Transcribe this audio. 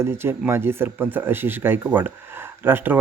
माजी सरपंच आशिष गायकवाड, राष्ट्रवादी.